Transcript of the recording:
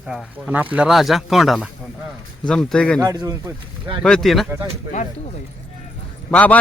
आणि आपल्या राजा तोंडाला. जमतंय का नाही? पळती ना बाबा.